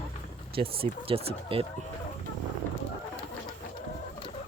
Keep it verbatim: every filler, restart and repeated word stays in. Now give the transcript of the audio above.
เจ็ดสิบ เจ็ดสิบเอ็ด